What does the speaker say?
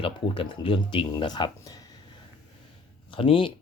เราพูดกันถึงเรื่องจริงนะครับ คราวนี้